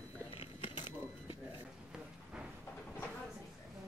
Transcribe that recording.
It's not a secret.